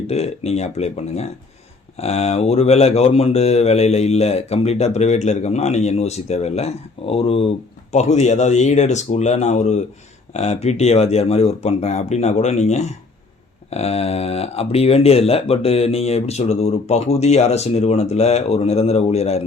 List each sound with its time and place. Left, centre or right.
0.1 s speech: left